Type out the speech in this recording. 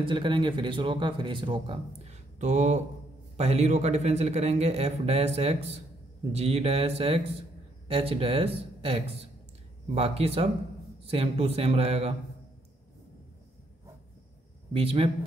करेंगे, फिर इस रो का, फिर इस रो का। तो पहली रो का डिफरेंशियल करेंगे f dash x, g dash x, h dash x, बाकी सब same to same रहेगा, बीच में।